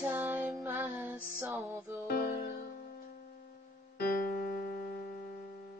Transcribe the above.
Time I saw the world.